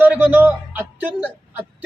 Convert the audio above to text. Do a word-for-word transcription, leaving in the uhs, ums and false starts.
ಎಲ್ಲರಿಗೂ ಅತ್ಯುನ್ನ.